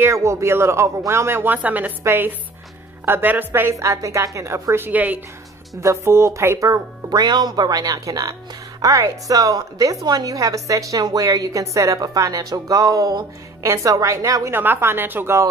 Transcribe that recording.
Here will be a little overwhelming. Once I'm in a space, a better space, I think I can appreciate the full paper realm, but right now I cannot. All right, so this one you have a section where you can set up a financial goal. And so right now we know my financial goal.